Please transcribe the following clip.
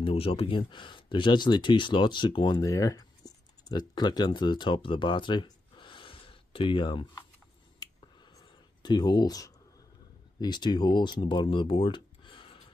Those up again. There's actually two slots that go on there that click into the top of the battery. Two holes. These two holes in the bottom of the board.